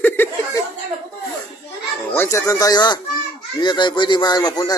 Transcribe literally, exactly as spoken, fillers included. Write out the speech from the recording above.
Oh, one shot lang tayo ha. Hindi na tayo pwede ma mapunan.